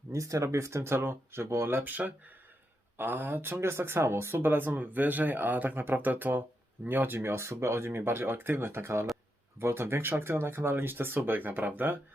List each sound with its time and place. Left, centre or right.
0.1 s speech: right